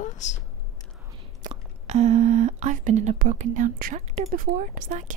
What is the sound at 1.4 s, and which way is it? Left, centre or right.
Speech, right.